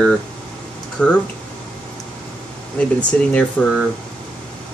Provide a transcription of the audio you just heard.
Curved. They've been sitting there for